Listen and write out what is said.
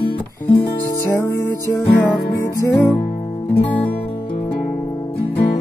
So tell me that you love me too.